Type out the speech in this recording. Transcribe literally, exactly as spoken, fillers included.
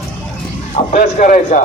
अभ्यास करायचा.